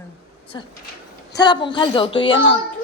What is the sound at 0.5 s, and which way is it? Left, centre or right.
Speech, centre.